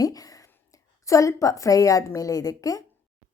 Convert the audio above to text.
ಸ್ವಲ್ಪ ಫ್ರೈ ಆದಮೇಲೆ ಇದಕ್ಕೆ.